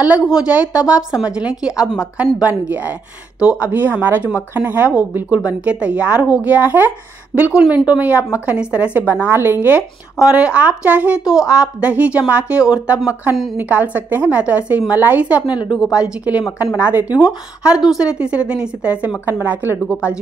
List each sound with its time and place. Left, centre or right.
0.3 s a woman's voice: centre
10.1 s a woman's voice: centre
15.4 s a woman's voice: left
15.8 s a woman's voice: centre
17.2 s a woman's voice: centre; by 19.8 s right